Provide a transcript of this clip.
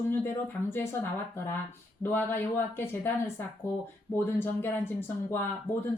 종류대로 방주에서 나왔더라. 노아가 여호와께 제단을 쌓고 모든 정결한 짐승과 모든